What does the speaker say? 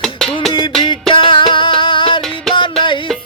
তুমি ভিখারি বানাইছো।